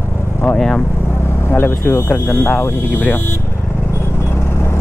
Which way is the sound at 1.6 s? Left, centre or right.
Left.